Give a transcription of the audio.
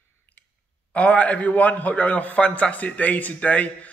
All right, everyone. Hope you're having a fantastic day today.